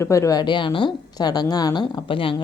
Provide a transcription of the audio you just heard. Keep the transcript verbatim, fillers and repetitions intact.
പരിപാടിയാണ്, ചടങ്ങാണ്. അപ്പോൾ ഞങ്ങൾ.